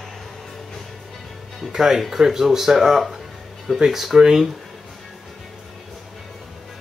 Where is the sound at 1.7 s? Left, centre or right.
Centre.